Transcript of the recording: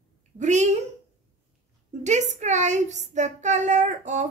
Green describes the color of